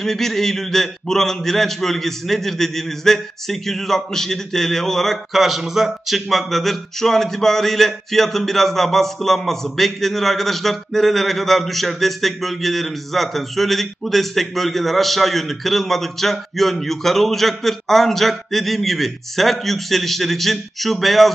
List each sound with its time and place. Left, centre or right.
0.0 s a man's voice: centre